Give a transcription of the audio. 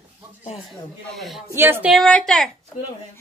Yeah, stand right there.